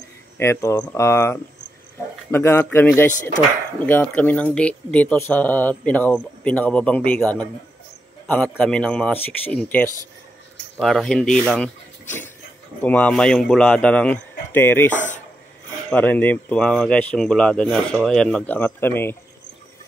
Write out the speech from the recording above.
Eto, nag-angat kami guys. Ito, nag-angat kami ng dito sa pinakababang biga. Nag-angat kami ng mga 6 inches para hindi lang tumama yung bulada ng terrace. Para hindi tumama guys yung bulada niya. So ayan, nag-angat kami.